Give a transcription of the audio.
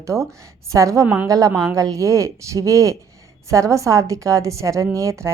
సర్వమంగళ మాంగళ్యే శివే సర్వసాధికాది శరణ్యే.